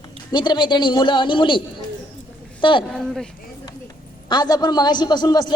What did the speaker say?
मित्रमैत्रिणी, मुलं आणि मुली, तर आज आपण मगाशीपासून बसले.